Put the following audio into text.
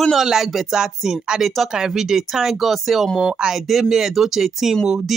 Who no like better thing? I dey talk am every day. Thank God say omo, I dey May Edochie team o.